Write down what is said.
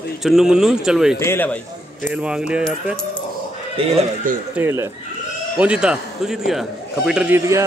चुन्नू मुन्नू चल भाई। तेल है भाई, तेल मांग लिया यहाँ पे। तेल है भाई, तेल है। कौन जीता? तू जीत गया, कंप्यूटर जीत गया।